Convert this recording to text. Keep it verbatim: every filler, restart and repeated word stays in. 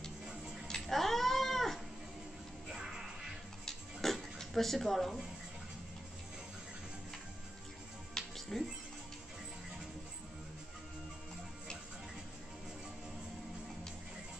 Ah! Je suis passé par là. Salut.